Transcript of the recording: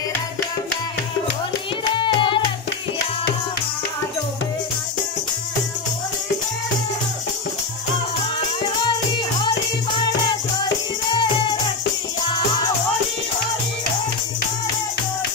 होली रे रसिया। होरी होरी बड़े गोरी रे रसिया, होरी होरी।